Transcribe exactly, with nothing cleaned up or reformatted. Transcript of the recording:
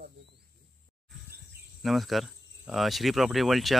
नमस्कार, अ, श्री प्रॉपर्टी वर्ल्डच्या.